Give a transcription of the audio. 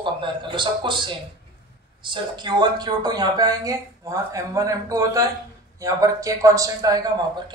Compare कर लो, सब कुछ सेम, सिर्फ Q1 Q2 यहाँ पे आएंगे, वहाँ M1 M2 होता है, यहाँ पर K constant आएगा, वहाँ पर।